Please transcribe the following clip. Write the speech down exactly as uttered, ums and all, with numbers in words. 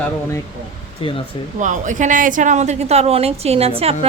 আরো অনেক চেন আছে। ওয়াও, এখানে এছাড়া আমাদের কিন্তু আরো অনেক চেইন আছে। আপনারা।